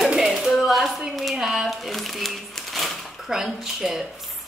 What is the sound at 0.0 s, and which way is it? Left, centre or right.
A woman's voice, centre.